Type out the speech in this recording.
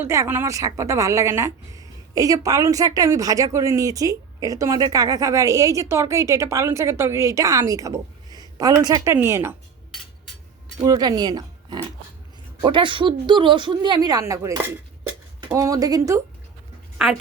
বলতে এখন আমার শাক পাতা ভালো লাগে না। এই যে পালং শাকটা আমি ভাজা করে নিয়েছি, এটা তোমাদের কাকা খাবে। আর এই যে তরকারিটা, এটা পালং শাকের তরকারি, এটা আমি খাবো। পালং শাকটা নিয়ে নাও, পুরোটা নিয়ে নাও। হ্যাঁ, ওটা শুদ্ধ রসুন দিয়ে আমি রান্না করেছি, ওর মধ্যে কিন্তু আর।